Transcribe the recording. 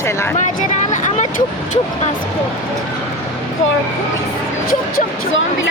Şeyler. Maceralı ama çok çok az korku. Korku mu istiyorsun? Çok çok çok. Zombiler.